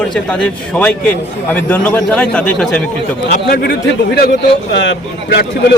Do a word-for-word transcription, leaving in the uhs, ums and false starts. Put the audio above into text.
করেছে, তাদের সবাইকে আমি ধন্যবাদ জানাই, তাদের কাছে আমি কৃতজ্ঞ। আপনার বিরুদ্ধে বহিরাগত আহ, প্রার্থী বলে।